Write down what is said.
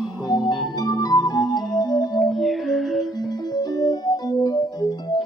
Yeah.